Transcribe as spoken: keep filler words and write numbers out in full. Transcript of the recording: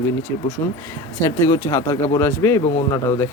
নিচের portion side থেকে হচ্ছে হাতার কাপড় আসবে এবং ওড়নাটাও দেখেন।